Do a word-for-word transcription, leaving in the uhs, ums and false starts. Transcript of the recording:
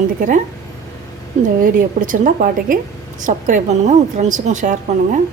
சந்திக்கிறேன். இந்த வீடியோ பிடிச்சிருந்தா பாட்டிக்கு சப்ஸ்கிரைப் பண்ணுங்கள், உங்கள் ஃப்ரெண்ட்ஸுக்கும் ஷேர் பண்ணுங்கள்.